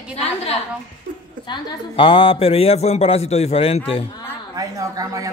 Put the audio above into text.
Sandra. Sandra. Ah, pero ella fue un parásito diferente. Ay, no, cama, ya.